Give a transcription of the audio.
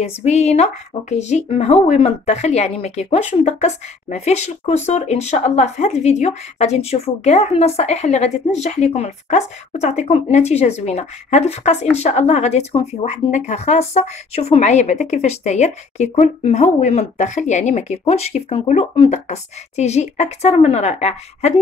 زوينة وكيجي مهوي من الداخل، يعني ما كيكونش مدقس، ما فيهش الكسور. ان شاء الله في هذا الفيديو غادي نشوفوا كاع النصائح اللي غادي تنجح لكم الفقاس وتعطيكم نتيجة زوينة. هذا الفقاس ان شاء الله غادي تكون فيه واحد النكهة خاصة. شوفوا معايا بعدا كيفاش داير، كيكون مهوي من الداخل، يعني ما كيكونش كيف كنقولوا مدقس، تيجي أكثر من رائع. هاد.